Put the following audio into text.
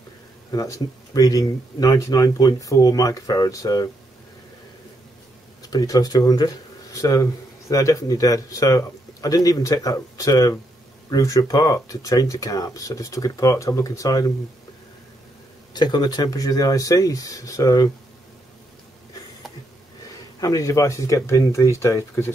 And that's reading 99.4 microfarads, so it's pretty close to 100. So they're definitely dead. So I didn't even take that router apart to change the caps. I just took it apart to have a look inside and check on the temperature of the ICs. So how many devices get binned these days because it's